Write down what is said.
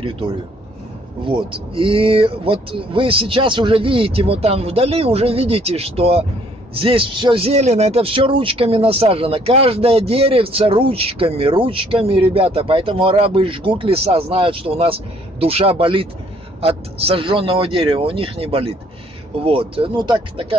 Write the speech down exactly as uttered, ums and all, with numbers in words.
Территорию. Вот. И вот вы сейчас уже видите, вот там вдали уже видите, что здесь все зелено, это все ручками насажено. Каждое деревце ручками, ручками, ребята. Поэтому арабы жгут леса, знают, что у нас душа болит от сожженного дерева, у них не болит. Вот. Ну, так, такая.